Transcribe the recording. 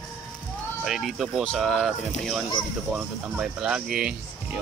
Bali dito po sa tinatayuan ko, dito po ako nagtatambay palagi.